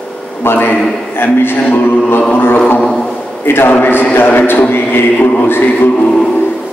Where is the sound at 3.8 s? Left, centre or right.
Left.